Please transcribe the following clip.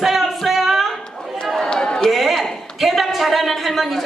있어요, 없어요? 예, 대답 잘하는 할머니.